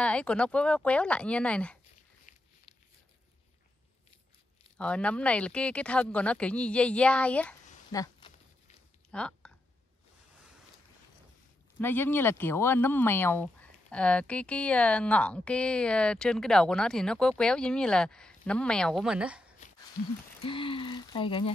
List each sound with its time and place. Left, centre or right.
0.0 s speech: centre
2.3 s a sound: left
4.7 s speech: centre
9.1 s a sound: centre
11.8 s speech: centre
20.4 s speech: centre